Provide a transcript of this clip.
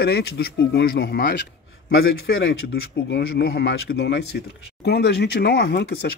Diferente dos pulgões normais, mas é diferente dos pulgões normais que dão nas cítricas. Quando a gente não arranca essas